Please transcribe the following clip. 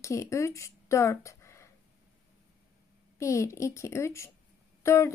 2, 3, 4. 1, 2, 3, 4.